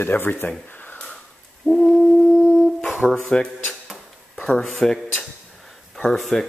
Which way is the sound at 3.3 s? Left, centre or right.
Centre.